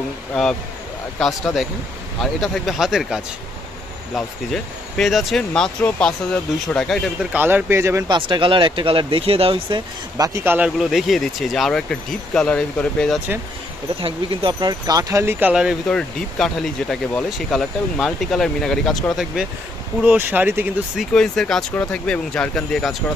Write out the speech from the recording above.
কাজটা দেখেন। আর এটা থাকবে হাতের কাজ ব্লাউজ পিসের। পেয়ে যাচ্ছেন মাত্র 5200 টাকা। এটার ভিতরে কালার পেয়ে যাবেন 5টা কালার, একটা কালার দেখিয়ে দেওয়া হয়েছে, বাকি কালারগুলো দেখিয়ে দিচ্ছি। যে আরও একটা ডিপ কালারের ভিতরে পেয়ে যাচ্ছেন। এটা থাকবে কিন্তু আপনার কাঠালি কালারের ভিতরে, ডিপ কাঠালি যেটাকে বলে সেই কালারটা, এবং মাল্টি কালার মিনাকারি কাজ করা থাকবে। পুরো শাড়িতে কিন্তু সিকোয়েন্সের কাজ করা থাকবে এবং ঝাড়খান দিয়ে কাজ করা।